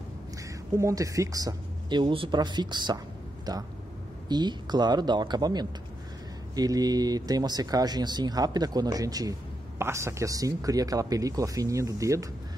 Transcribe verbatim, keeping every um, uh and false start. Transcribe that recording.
O Montefixa eu uso para fixar, tá? E, claro, dar o acabamento. Ele tem uma secagem assim rápida quando a gente passa aqui assim, cria aquela película fininha do dedo.